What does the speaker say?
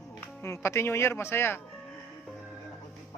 Pati New Year, masaya. Bibigyan ako.